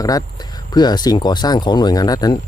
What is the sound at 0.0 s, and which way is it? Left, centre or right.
Speech, centre.